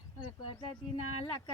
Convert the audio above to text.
कोई दिना।